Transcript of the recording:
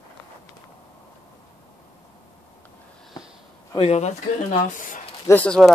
Here we go, that's good enough. This is what